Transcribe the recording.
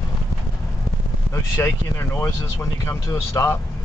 No shaking or noises when you come to a stop.